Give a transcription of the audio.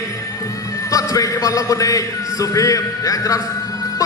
ទាត់ឆ្វេងរបស់ឡុងប៊ុនហេងសុភាពយ៉ាងច្រត់។